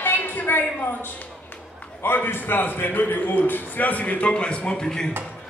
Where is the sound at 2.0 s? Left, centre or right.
Left.